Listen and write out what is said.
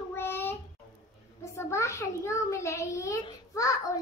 بصباح اليوم العيد فاقوا.